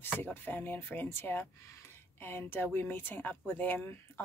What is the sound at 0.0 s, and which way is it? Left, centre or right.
A woman's voice, left.